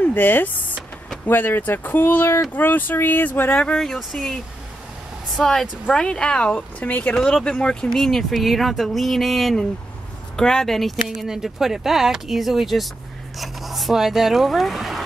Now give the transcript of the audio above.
This, whether it's a cooler, groceries, whatever, you'll see slides right out to make it a little bit more convenient for you. You don't have to lean in and grab anything, and then to put it back, easily just slide that over.